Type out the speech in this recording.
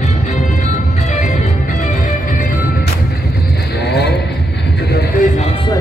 哦，这个非常帅。